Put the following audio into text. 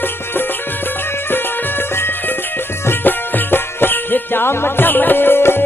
हे चाम चमरे।